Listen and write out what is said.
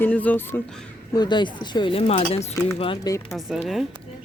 Bilginiz olsun. Burada ise şöyle maden suyu var. Beypazarı.